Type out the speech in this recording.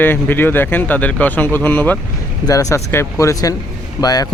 Video দেখেন তাদেরকে অসংখ্য ধন্যবাদ। যারা সাবস্ক্রাইব করেছেন বা এখন।